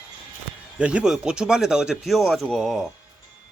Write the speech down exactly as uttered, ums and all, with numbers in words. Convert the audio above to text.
야, 이거 고추 말리다 어제 비어가지고.